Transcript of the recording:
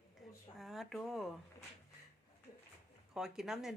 สาธุ ขอกินนำแหน่